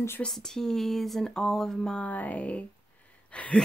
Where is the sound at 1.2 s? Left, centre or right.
Centre.